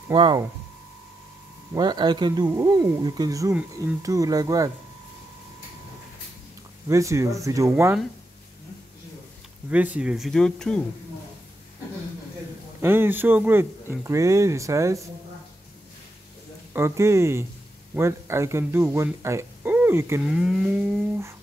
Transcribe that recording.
Wow, what I can do? Oh, you can zoom into like that. This is video 1. This is video 2. And it's so great. Increase the size. Okay, what I can do when I, oh, you can move.